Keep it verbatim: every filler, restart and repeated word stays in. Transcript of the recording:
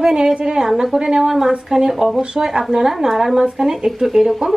নেড়ে চেড়ে রান্না করে নেওয়ার মাঝখানে অবশ্যই আপনারা নাড়ার মাঝখানে একটু এরকম।